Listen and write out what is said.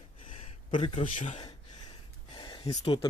Прикро, що істота.